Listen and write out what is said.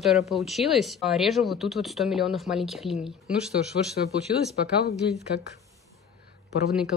Которая получилась, режу вот тут вот 100 миллионов маленьких линий. Ну что ж, вот что получилось, пока выглядит как порванный.